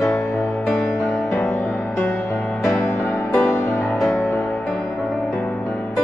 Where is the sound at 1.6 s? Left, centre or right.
Left.